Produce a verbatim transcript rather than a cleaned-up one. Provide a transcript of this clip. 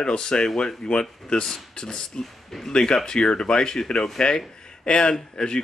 It'll say what you want this to link up to your device. You hit okay, and as you